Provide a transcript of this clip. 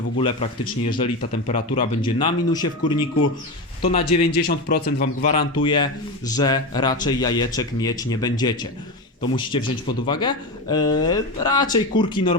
W ogóle praktycznie jeżeli ta temperatura będzie na minusie w kurniku, to na 90% Wam gwarantuję, że raczej jajeczek mieć nie będziecie. To musicie wziąć pod uwagę. Raczej kurki normalne.